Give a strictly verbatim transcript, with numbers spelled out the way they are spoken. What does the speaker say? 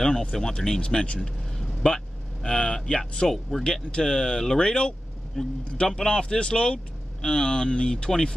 I don't know if they want their names mentioned, but uh, yeah, so we're getting to Laredo. We're dumping off this load on the twenty-fourth.